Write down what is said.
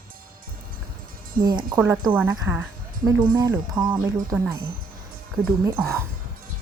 เนี่ยคนละตัวนะคะ ไม่รู้แม่หรือพ่อไม่รู้ตัวไหน คือดูไม่ออก